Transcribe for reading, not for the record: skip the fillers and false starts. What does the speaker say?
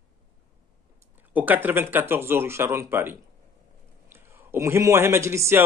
au 94 rue Charonne, Paris. Umuhimu wahe madjilisi ya